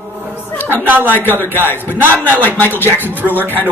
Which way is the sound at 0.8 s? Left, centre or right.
Right.